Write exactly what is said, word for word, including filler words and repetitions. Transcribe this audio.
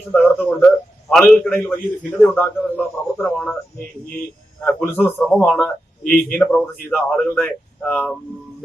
തകർത്തുകൊണ്ട് ആളുകൾക്കിടയിൽ വലിയൊരു ഭിന്നത ഉണ്ടാക്കാനുള്ള പ്രവർത്തനമാണ് ഈ ഈ ആ, കുത്സിത ശ്രമമാണ് ഈ ഹീനപ്രവൃത്തി ചെയ്ത ആളുകളുടെ ആം,.